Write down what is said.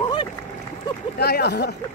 Ja.